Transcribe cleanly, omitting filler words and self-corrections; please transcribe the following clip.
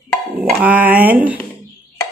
One.